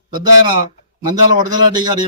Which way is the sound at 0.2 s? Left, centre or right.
Centre.